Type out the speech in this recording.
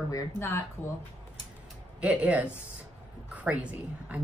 Weird. Not cool. It is crazy.